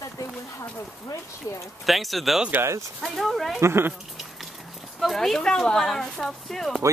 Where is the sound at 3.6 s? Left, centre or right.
Right.